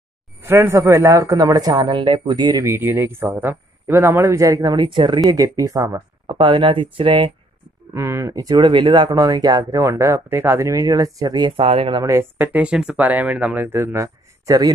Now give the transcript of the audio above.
Friends, അപ്പോൾ എല്ലാവർക്കും നമ്മുടെ ചാനലിന്റെ പുതിയൊരു വീഡിയോയിലേക്ക് സ്വാഗതം. ഇപ്പോൾ നമ്മൾ വിചാരിക്കും നമ്മുടെ ഈ ചെറിയ ഗപ്പി ഫാം, അപ്പോൾ അതിനകത്ത് ഇച്ചിരി കൂടെ വലുതാക്കണമെന്ന് എനിക്ക് ആഗ്രഹമുണ്ട്. അപ്പോഴത്തേക്ക് അതിനുവേണ്ടിയുള്ള ചെറിയ സാധനങ്ങൾ, നമ്മുടെ എക്സ്പെക്റ്റേഷൻസ് പറയാൻ വേണ്ടി നമ്മളിതിന്ന് ചെറിയ.